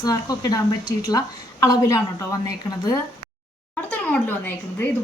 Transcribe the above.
ാർക്കൊക്കെ ഇടാൻ പറ്റിയിട്ടുള്ള അളവിലാണ് കേട്ടോ വന്നേക്കണത്. അടുത്തൊരു മോഡൽ വന്നേക്കുന്നത്.